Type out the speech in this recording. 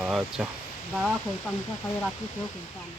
Acha. Baba khoi pangsa khai, rati khe khoi pan.